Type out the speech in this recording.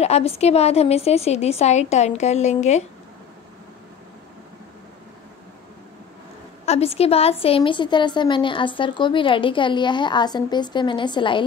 अब इसके बाद हम इसे सीधी साइड टर्न कर लेंगे। अब इसके बाद सेम इसी तरह से मैंने अस्तर को भी रेडी कर लिया है। आसन पे इस पे मैंने सिलाई।